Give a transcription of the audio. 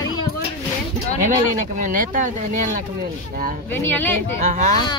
Emily, en la camioneta, venía en la camioneta. ¿Venía lente? Ajá.